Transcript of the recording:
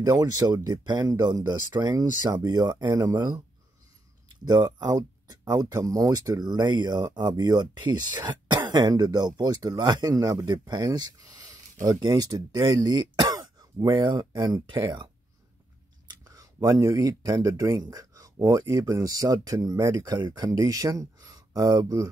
It also depends on the strength of your enamel, the outermost layer of your teeth, and the first line of defense against daily wear and tear. When you eat and drink, or even certain medical condition of